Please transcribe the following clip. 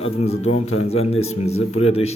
Adınızı, doğum tarihinizi, anne isminizi, buraya da eşiniz